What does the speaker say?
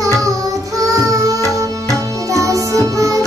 Radha Das.